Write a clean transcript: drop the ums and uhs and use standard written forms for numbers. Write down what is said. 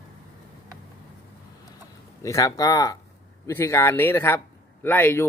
นี่ครับก็ วิธีการนี้นะครับ ไล่ยุ